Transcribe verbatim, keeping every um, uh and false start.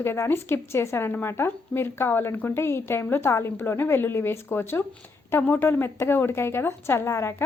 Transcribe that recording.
కదా అని స్కిప్ చేశాను అనమాట. మీరు కావాలనుకుంటే ఈ టైంలో తాలింపులోనే వెల్లుల్లి వేసుకోవచ్చు. టమోటోలు మెత్తగా ఉడికాయి కదా, చల్లారాక.